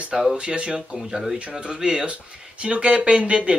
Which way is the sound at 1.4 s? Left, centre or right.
Right.